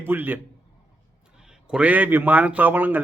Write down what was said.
വൈപുല്യം. കുറേ വിമാനത്താവളങ്ങൾ.